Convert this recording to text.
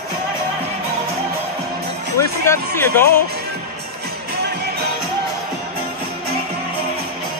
At least we got to see a goal.